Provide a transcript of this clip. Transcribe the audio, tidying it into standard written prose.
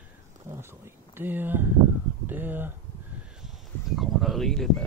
Der står en der, der. Så kommer der rigeligt med.